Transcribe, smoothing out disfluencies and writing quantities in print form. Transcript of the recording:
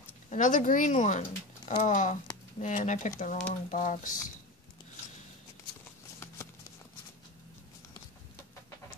Another green one. Oh, man, I picked the wrong box.